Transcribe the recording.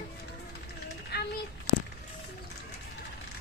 আমি।